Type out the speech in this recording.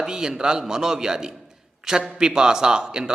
என்றால் மனோவியாதி, க்ஷத்பிபாசா என்றால்